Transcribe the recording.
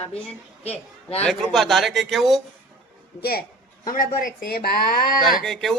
બેન કે હે કૃપા, તારે કઈ કેવું? કે હમણાં બરેક છે બા. તારે કઈ કેવું?